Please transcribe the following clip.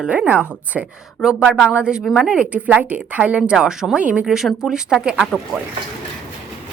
নেওয়া হচ্ছে। রোববার বাংলাদেশ বিমানের একটি ফ্লাইটে থাইল্যান্ড যাওয়ার সময় ইমিগ্রেশন পুলিশ তাকে আটক করে।